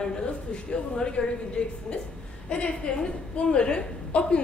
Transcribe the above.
Nasıl işliyor, bunları görebileceksiniz. Hedeflerimiz bunları Open